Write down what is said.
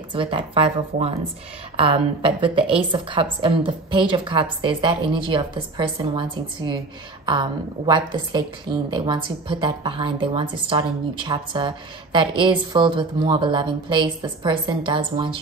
With that Five of Wands. But with the Ace of Cups and the Page of Cups, there's that energy of this person wanting to wipe the slate clean. They want to put that behind. They want to start a new chapter that is filled with more of a loving place. This person does want